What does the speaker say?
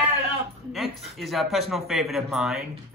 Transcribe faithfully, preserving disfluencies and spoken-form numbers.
Next is a personal favorite of mine.